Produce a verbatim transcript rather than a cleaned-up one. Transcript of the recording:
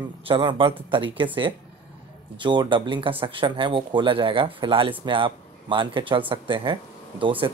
चरणबद्ध तरीके से जो डबलिंग का सेक्शन है वो खोला जाएगा। फिलहाल इसमें आप मान के चल सकते हैं दो से।